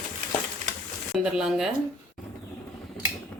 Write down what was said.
வந்துடலாங்க.